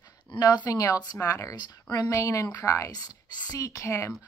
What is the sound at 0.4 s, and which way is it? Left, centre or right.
A woman's voice, left.